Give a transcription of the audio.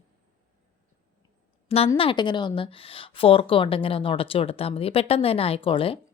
നന്നായിട്ടിങ്ങനെ ഒന്ന് ഫോർക്ക് കൊണ്ട് ഇങ്ങനെ ഒന്ന് ഉടച്ചു കൊടുത്താൽ മതി. പെട്ടെന്ന് തന്നെ ആയിക്കോളേ.